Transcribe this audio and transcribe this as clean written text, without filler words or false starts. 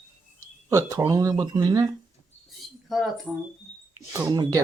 અથાણું ને બધું નહીં ને? ખરા થોડું. થોડું.